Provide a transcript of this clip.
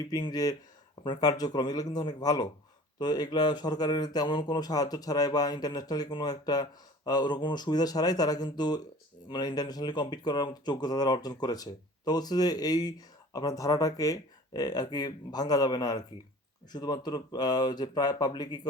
যে আপনার কার্যক্রম, এগুলো কিন্তু অনেক ভালো। তো এগুলা সরকারের তেমন কোনো সাহায্য ছাড়াই বা ইন্টারন্যাশনালি কোনো একটা ওরকম কোনো সুবিধা ছাড়াই তারা কিন্তু মানে ইন্টারন্যাশনালি কম্পিট করার মতো যোগ্যতা তারা অর্জন করেছে। তো হচ্ছে যে এই আপনার ধারাটাকে আর কি ভাঙ্গা যাবে না আর কি। শুধুমাত্র যে প্রায় পাবলিকই।